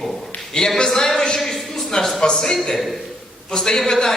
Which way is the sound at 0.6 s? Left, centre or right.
Left.